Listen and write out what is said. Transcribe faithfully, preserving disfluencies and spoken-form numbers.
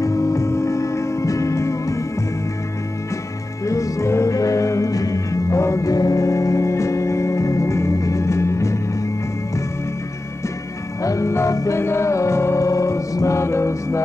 Is living again, and nothing else matters now.